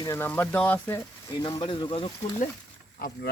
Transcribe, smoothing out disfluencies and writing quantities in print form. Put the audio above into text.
Number দেওয়া আছে, এই নাম্বারে যোগাযোগ করলে আপনারা।